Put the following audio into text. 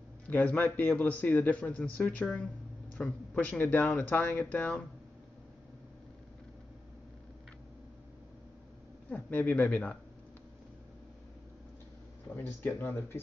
You guys might be able to see the difference in suturing from pushing it down to tying it down. Yeah, maybe, maybe not. So let me just get another piece.